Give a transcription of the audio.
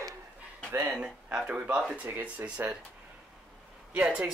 Then, after we bought the tickets, they said, yeah, it takes